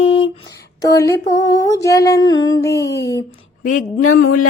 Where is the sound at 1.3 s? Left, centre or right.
Centre.